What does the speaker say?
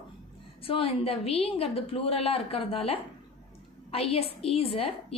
So இந்த விங்கிறது ப்ளூரலாக இருக்கிறதால IS ஈஸை.